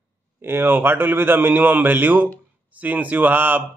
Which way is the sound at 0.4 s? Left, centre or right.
Right.